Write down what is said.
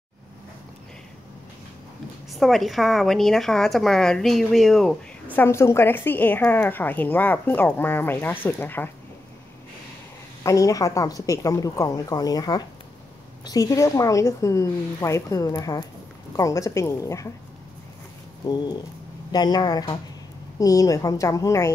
สวัสดีค่ะ วันนี้นะคะจะมารีวิว Samsung Galaxy A5 ค่ะ เห็นว่าเพิ่งออกมาใหม่ล่าสุดนะคะ อันนี้นะคะตามสเปคเรามาดูกล่องกันก่อนเลยนะคะ สีที่เลือกมาวันนี้ก็คือ White Pearl นะคะ กล่องก็จะเป็นอย่างนี้นะคะ นี่ด้านหน้านะคะ มีหน่วยความจำข้างใน